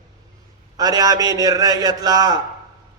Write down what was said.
आणि आम्ही निर्णय घेतला.